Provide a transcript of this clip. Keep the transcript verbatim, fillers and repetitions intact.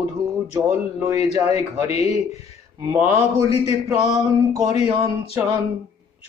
জল লয়ে যায় ঘরে, মা বলিতে প্রাণ করে আনচান।